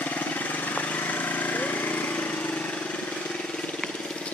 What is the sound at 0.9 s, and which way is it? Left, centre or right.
Lawn mower, left.